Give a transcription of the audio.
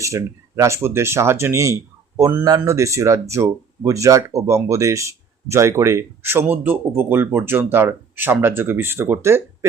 রাজপুতদের সাহায্য নিয়েই অন্যান্য দেশীয় রাজ্য গুজরাট ও বঙ্গদেশ জয় করে সমুদ্র উপকূল পর্যন্ত তার সাম্রাজ্যকে বিস্তৃত করতে।